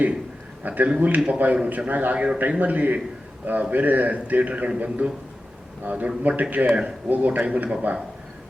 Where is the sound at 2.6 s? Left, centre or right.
Right.